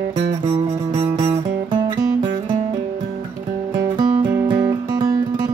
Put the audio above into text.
(no speech)